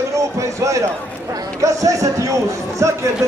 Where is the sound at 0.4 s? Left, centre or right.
Right.